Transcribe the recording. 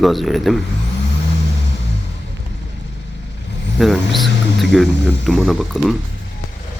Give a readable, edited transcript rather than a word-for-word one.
Gaz verelim. Herhangi bir sıkıntı görünmüyor. Dumana bakalım.